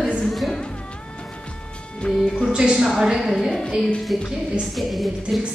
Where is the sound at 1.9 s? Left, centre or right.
Centre.